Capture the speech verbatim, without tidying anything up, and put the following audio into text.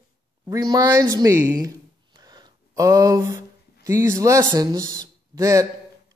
reminds me of these lessons that